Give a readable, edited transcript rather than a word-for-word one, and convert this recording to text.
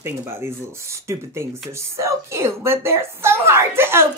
Thing about these little stupid things, they're so cute, but they're so hard to open.